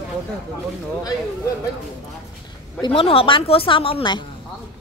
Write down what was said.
ពីមុនរកបានគួរសមអ៊ំណែ។